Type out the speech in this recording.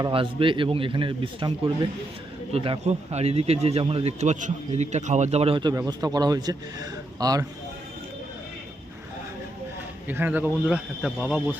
আসবে এবং এখানে বিশ্রাম করবে। তো দেখো, আর এদিকে যে যেমন দেখতে পাচ্ছ, এদিকটা খাবার দাবারের হয়তো ব্যবস্থা করা হয়েছে। আর এখানে দেখো বন্ধুরা, একটা বাবা বসে।